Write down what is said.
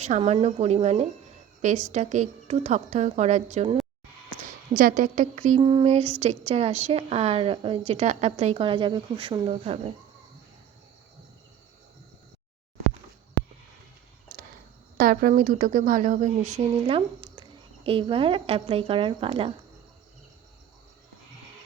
সামান্য পরিমাণে পেস্টটাকে একটু থকথকে করার জন্য, যাতে একটা ক্রিমের স্ট্রাকচার আসে আর যেটা অ্যাপ্লাই করা যাবে খুব সুন্দরভাবে। তারপর আমি দুটোকে ভালোভাবে মিশিয়ে নিলাম। এইবার অ্যাপ্লাই করার পালা।